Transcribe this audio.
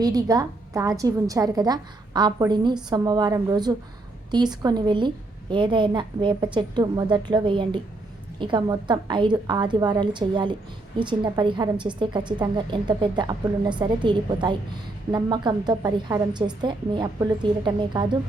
విడిగా దాచి ఉంచారు కదా, ఆ పొడిని సోమవారం రోజు తీసుకొని వెళ్ళి ఏదైనా వేప చెట్టు మొదట్లో వేయండి. ఇక మొత్తం 5 ఆదివారాలు చేయాలి. ఈ చిన్న పరిహారం చేస్తే ఖచ్చితంగా ఎంత పెద్ద అప్పులున్నా సరే తీరిపోతాయి. నమ్మకంతో పరిహారం చేస్తే మీ అప్పులు తీరటమే కాదు.